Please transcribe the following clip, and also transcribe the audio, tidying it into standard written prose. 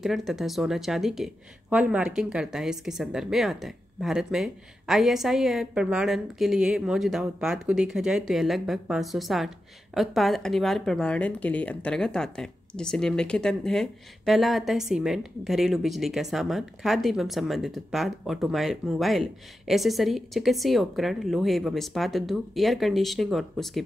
तथा सोना चांदी के हॉलमार्किंग करता है, इसके संदर्भ में आता है। भारत में ISI प्रमाणन के लिए मौजूदा उत्पाद को देखा जाए तो यह लगभग 560 उत्पाद अनिवार्य प्रमाणन के लिए अंतर्गत आता है, जिसे निम्नलिखित है। पहला आता है सीमेंट, घरेलू बिजली का सामान, खाद्य एवं संबंधित उत्पाद, ऑटोमोबाइल एसेसरी, चिकित्सीय उपकरण, लोहे एवं इस्पात उद्योग, एयर कंडीशनिंग और उसके।